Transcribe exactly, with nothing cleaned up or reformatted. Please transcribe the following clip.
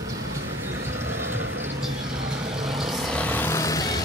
(no speech)